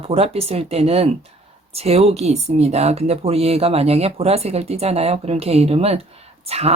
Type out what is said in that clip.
보랏빛을 띠는 제옥이 있습니다. 근데 얘가 만약에 보라색을 띠잖아요. 그럼 걔 이름은.